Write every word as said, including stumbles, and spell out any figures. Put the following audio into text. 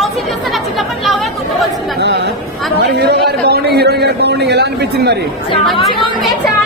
చూస్తే నా చిన్నప్పటి లవ్ గుర్తుకొచ్చింది. మరి హీరో గారి బాగుంది, హీరోయిన్ గారి బాగుంది, ఎలా అనిపించింది మరి? మంచిగా ఉంది.